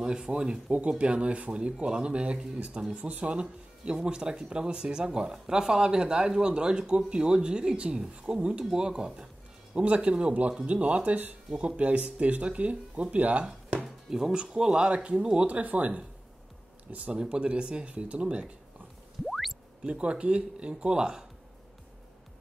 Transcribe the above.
No iPhone ou copiar no iPhone e colar no Mac, isso também funciona. E eu vou mostrar aqui para vocês agora. Para falar a verdade, o Android copiou direitinho, ficou muito boa a cópia. Vamos aqui no meu bloco de notas, vou copiar esse texto aqui, copiar e vamos colar aqui no outro iPhone. Isso também poderia ser feito no Mac. Clicou aqui em colar.